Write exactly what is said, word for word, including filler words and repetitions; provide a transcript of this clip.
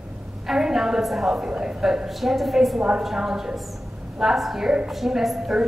Erin now lives a healthy life, but she had to face a lot of challenges. Last year, she missed thirty.